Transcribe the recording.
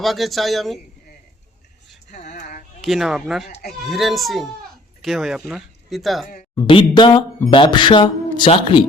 বাবাকে চাই আমি। কি নাম আপনার? হীরেন সিং। কে হয় আপনার? পিতা। বিদ্যা, ব্যবসা, চাকরি।